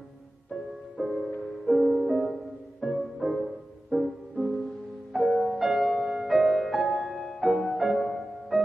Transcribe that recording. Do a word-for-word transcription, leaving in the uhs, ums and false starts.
(no speech)